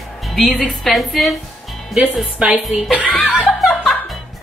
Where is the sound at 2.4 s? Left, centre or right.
Right.